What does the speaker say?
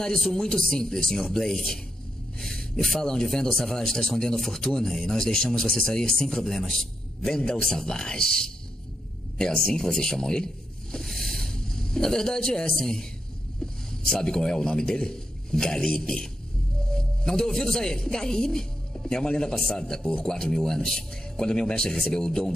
Isso muito simples, Sr. Blake. Me fala onde Vandal Savage está escondendo a fortuna e nós deixamos você sair sem problemas. Vandal Savage. É assim que vocês chamam ele? Na verdade é, sim. Sabe qual é o nome dele? Garibe. Não dê ouvidos a ele. Garibe? É uma lenda passada por 4.000 anos. Quando meu mestre recebeu o dom.